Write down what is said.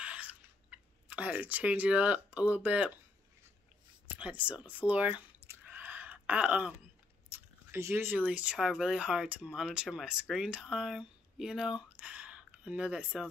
I had to change it up a little bit. I had to sit on the floor. I usually try really hard to monitor my screen time, you know? I know that sounds